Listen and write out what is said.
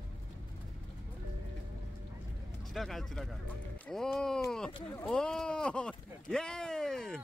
지나가, 지나가. 오, 오, 예!